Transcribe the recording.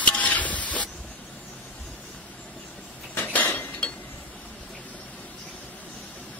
(no speech)